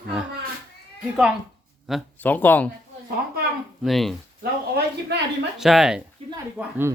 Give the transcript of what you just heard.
นะ กี่กล่อง ฮะสองกล่อง สองกล่อง นี่ เราเอาไว้คลิปหน้าดีไหม ใช่ คลิปหน้าดีกว่า